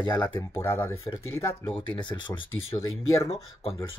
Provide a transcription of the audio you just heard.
Ya la temporada de fertilidad. Luego tienes el solsticio de invierno, cuando el